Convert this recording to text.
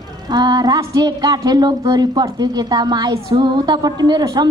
राष्ट्रिय काठे लोकदोहोरी प्रतियोगितामा आइछु। उतापट्टि मेरो।